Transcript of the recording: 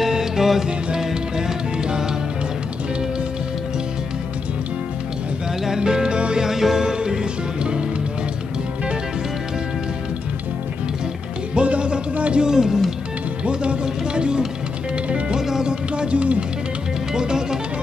Az életben jár. Te veled mind olyan jó és olyan. Boldogok vagyunk, boldogok vagyunk, boldogok vagyunk, boldogok.